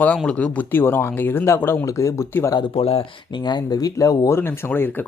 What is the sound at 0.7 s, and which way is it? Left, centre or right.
Speech, left.